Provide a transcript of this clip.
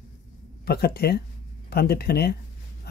바깥에 반대편에.